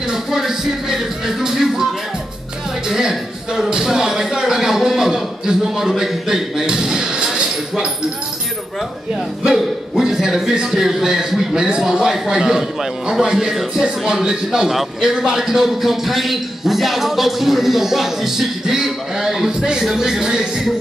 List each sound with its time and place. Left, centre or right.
0.1 s a man's voice: centre
2.9 s speech: centre
9.9 s a man's voice: centre
13.2 s a man's voice: right